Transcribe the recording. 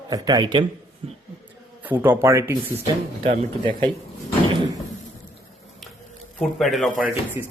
একটা item, foot operating system, এটা আমি একটু দেখাই। Foot pedal operating system.